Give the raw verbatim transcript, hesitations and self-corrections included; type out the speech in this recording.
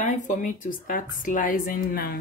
Time for me to start slicing now.